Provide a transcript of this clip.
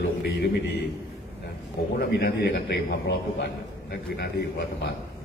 ลงดีหรือไม่ดีนะผมก็ต้องมีหน้าที่ในการเตรียมความพร้อมทุกอันนั่นคือหน้าที่ของรัฐบาล